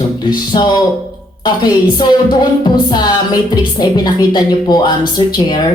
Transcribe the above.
Please. So, okay. So, doon po sa matrix na ipinakita niyo po, Mr. Chair,